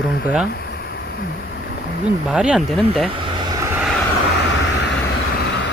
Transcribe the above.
그런 거야? 이건 말이 안 되는데.